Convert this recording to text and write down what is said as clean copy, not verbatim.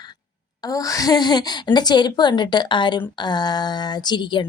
അപ്പോൾ എന്റെ ചെരുപ്പ് കണ്ടിട്ട് ആരും ചിരിക്കണ്ട.